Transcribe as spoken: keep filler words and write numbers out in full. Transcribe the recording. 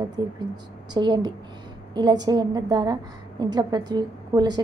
తీర్పించ చేయండి. ఇలా చేయడం ద్వారా ఇంట్లో ప్రతికూల.